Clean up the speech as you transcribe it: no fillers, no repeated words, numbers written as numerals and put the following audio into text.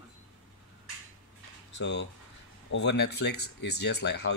So over Netflix is just like how